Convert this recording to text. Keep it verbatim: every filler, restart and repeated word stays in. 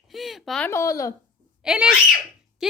Bağırma oğlum. Enes.